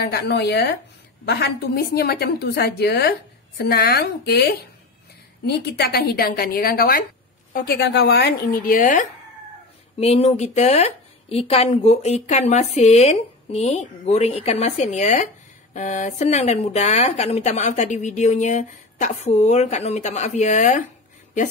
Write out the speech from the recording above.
Kak Noh ya. Bahan tumisnya macam tu saja. Senang, okey. Ni kita akan hidangkan ya kawan-kawan. Okey kawan-kawan, ini dia menu kita, ikan masin. Ni goreng ikan masin ya. Senang dan mudah. Kak Noh minta maaf tadi videonya tak full. Kak Noh minta maaf ya.